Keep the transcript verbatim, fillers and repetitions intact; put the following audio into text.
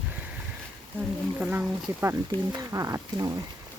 ตอนนี้กำลังสิปั่นตีนถาดพี่น้องเอ้ย